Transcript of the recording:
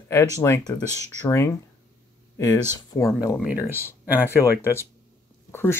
Edge length of the string is 4 millimeters, and I feel like that's crucial.